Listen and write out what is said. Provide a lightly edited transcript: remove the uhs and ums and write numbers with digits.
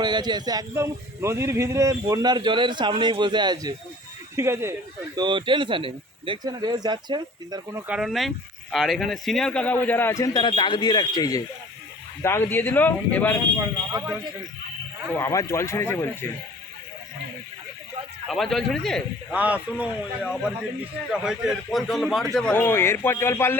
পড়ে গেছে, এসে একদম নদীর ভিতরে বন্যার জলের সামনেই বসে আছে, ঠিক আছে। তো টেনশনে দেখছেন রেস যাচ্ছে, চিন্তার কোনো কারণ নেই। আর এখানে সিনিয়র কাকাবু যারা আছেন তারা দাগ দিয়ে রাখছে, এই যে দাগ দিয়ে দিল। এবার ও আবার জল ছেড়েছে বলছে, আবার জল ছেড়েছে। হ্যাঁ শোনো, আবার যে বৃষ্টিটা হয়েছে এরপর জল বাড়তে পারে। ও এরপর জল পারলে।